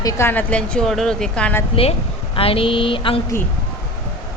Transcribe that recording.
हे कानातल्यांची ऑर्डर होते, कानातले आणि अंगठी.